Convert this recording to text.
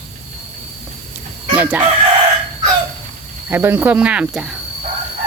เนี่ยจ้ะ ให้เบิ่งความงามจ้ะ